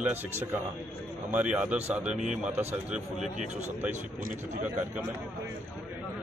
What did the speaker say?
शिक्षक हमारी आदर्श आदरणीय माता सावित्री फुले की 127वीं पुण्यतिथि का कार्यक्रम है।